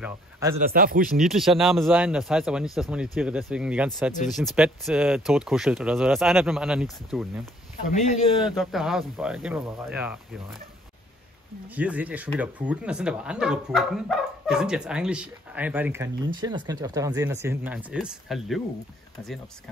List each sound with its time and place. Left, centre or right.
0.0 s speech: centre
0.6 s speech: right
1.1 s speech: centre
7.9 s speech: left
8.5 s speech: centre
11.7 s speech: centre